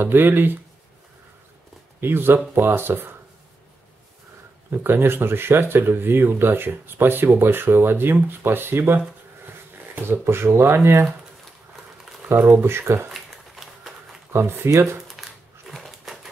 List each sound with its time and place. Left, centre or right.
0.0 s speech: right
2.0 s speech: right
4.7 s speech: right
12.3 s speech: right
13.1 s a sound: centre
14.3 s speech: right
15.0 s a sound: centre